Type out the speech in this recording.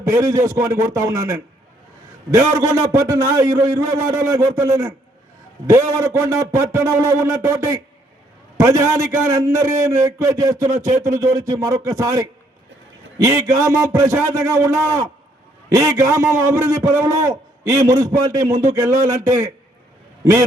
బేరీ చేసుకోని కోరుతా ఉన్నాను నేను. దేవరకొండ పట్టణ 20 వార్డులో కోరుతలే నేను. దేవరకొండ పట్టణంలో ఉన్నటువంటి ప్రజానికాన్ని అందరినీ రిక్వెస్ట్ చేస్తున్న చేతులు జోడించి మరొక్కసారి ఈ గ్రామం ప్రశాంతంగా ఉండాలా, ఈ గ్రామం అభివృద్ధి పదంలో ఈ మున్సిపాలిటీ ముందుకు వెళ్ళాలంటే మీరు.